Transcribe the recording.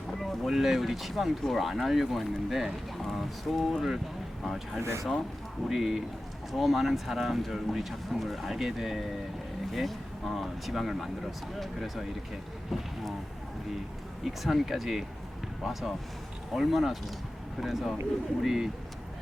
원래 우리 지방 투어를 안 하려고 했는데 서울을 잘 돼서 우리 더 많은 사람들 우리 작품을 알게 되게 지방을 만들었어요. 그래서 이렇게 우리 익산까지 와서 얼마나 좋아. 그래서 우리.